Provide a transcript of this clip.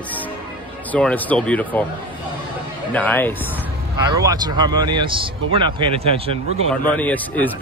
Soarin' is still beautiful. Nice. All right, we're watching Harmonious, but we're not paying attention. We're going. Harmonious is